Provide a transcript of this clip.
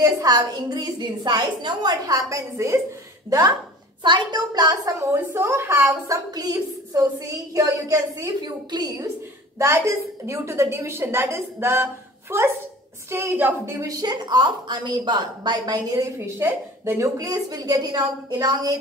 Have increased in size. Now what happens is the cytoplasm also have some cleaves. So see here you can see few cleaves. That is due to the division. That is the first stage of division of amoeba by binary fission. The nucleus will get elongated.